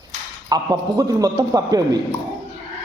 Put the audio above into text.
ఆ పప్పు గుత్తికి మొత్తం పప్పే ఉంది.